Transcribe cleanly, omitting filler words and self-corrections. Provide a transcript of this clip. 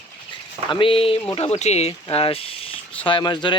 আমি মোটামুটি 6 মাস ধরে।